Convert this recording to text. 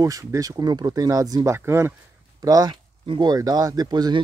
Deixa eu comer um proteinadozinho bacana pra engordar. Depois a gente